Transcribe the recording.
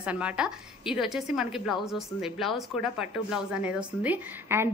అనమాట. ఇది వచ్చేసి మనకి బ్లౌజ్ వస్తుంది. బ్లౌజ్ కూడా పట్టు బ్లౌజ్ అనేది వస్తుంది. అండ్.